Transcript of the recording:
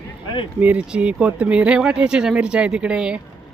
मिरची, कोथमीर, हे बघा, ठेचेच्या मिरच्या आहे तिकडे.